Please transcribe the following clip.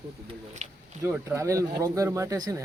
જો travel blogger માટે છે ને.